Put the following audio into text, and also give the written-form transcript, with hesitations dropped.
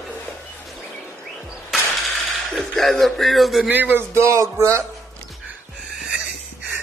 This guy's afraid of the neighbor's dog, bruh.